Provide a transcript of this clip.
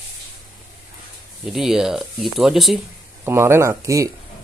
Jadi ya gitu aja sih. Kemarin Aki.